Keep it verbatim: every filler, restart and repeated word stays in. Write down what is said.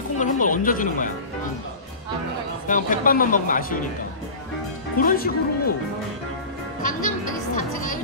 콩을 한번 얹어주는 거야. 음. 그냥 백반만 먹으면 아쉬우니까. 그런 식으로. 간장 베이스 자체가.